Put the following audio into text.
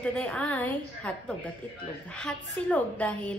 Today ay hotdog at itlog. Hot silog dahil